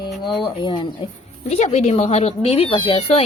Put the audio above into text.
Wawa. Ayan. Ay, hindi siya pwede magharot. Baby pa siya, soy.